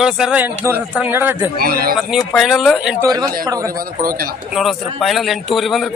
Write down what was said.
7,800 ಹತ್ರ ನಡೆದೈತೆ. ಮತ್ತೆ ನೀವು ಫೈನಲ್ 8.5 ಬಂದು ಕೊಡ್ಬೇಕಂತ. ಬಂದ್ರೆ ಕೊಡ್ಬೇಕೇನ. ನೋಡೋ ಸರ್, ಫೈನಲ್ 8.5 ಬಂದ್ರೆ.